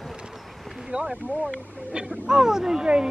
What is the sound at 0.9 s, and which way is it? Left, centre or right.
Speech, right.